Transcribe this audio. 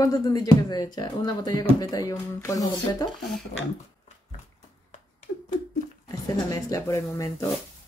¿Cuánto te han dicho que se echa? ¿Una botella completa y un polvo completo? Estamos probando. Esta es la mezcla por el momento.